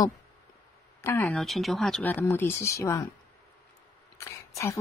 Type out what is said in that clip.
当然了，全球化主要的目的是希望财富。